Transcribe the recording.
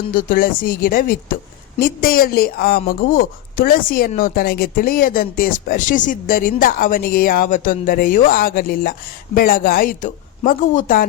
ಒಂದು ತುಳಸಿ ಗಿಡವಿತ್ತು. ನಿದ್ದೆಯಲ್ಲಿ ಆ ಮಗುವು ತುಳಸಿಯನ್ನು ತನಗೆ ತಿಳಿಯದಂತೆ ಸ್ಪರ್ಶಿಸಿದ್ದರಿಂದ ಅವನಿಗೆ ಯಾವ ತೊಂದರೆಯೂ ಆಗಲಿಲ್ಲ. ಬೆಳಗಾಯಿತು. ಮಗುವು ತಾನು.